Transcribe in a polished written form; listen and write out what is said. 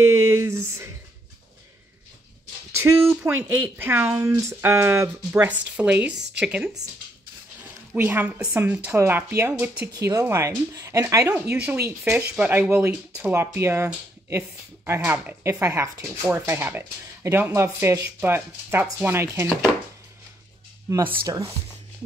Is 2.8 pounds of breast fillets, chickens. We have some tilapia with tequila lime. And I don't usually eat fish, but I will eat tilapia if I have it, if I have to, or if I have it. I don't love fish, but that's one I can muster.